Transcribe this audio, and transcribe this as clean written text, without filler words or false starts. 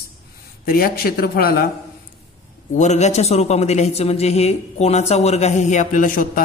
तर या क्षेत्रफळाला वर्गाच्या स्वरूपामध्ये लिहायचं, म्हणजे हे कोणाचा वर्ग आहे हे आपल्याला शोधता.